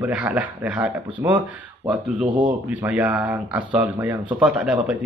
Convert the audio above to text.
Berehat lah, rehat apa semua. Waktu Zuhur pergi semayang, Asar pergi semayang. So far tak ada apa-apa.